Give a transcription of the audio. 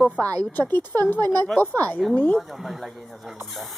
Pofájú, csak itt fönt vagy nagy pofájú, mi? Nagyon nagy legény az ölimbe.